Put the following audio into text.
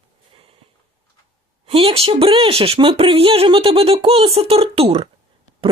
Якщо брешеш, ми прив'яжемо тебе до колеса тортур.